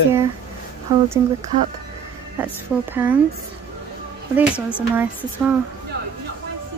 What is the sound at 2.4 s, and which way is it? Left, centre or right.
Speech, centre.